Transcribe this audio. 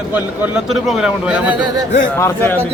കൊല്ലത്തൊരു programme ഉണ്ട്, വരാൻ പറ്റും മാർച്ച് 7-ാം തീയതി.